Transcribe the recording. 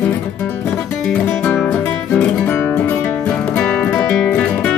(no speech)